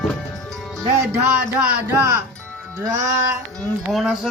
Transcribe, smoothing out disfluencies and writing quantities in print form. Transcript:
ধা ধা ধা ধা ধা। ফোন আছে।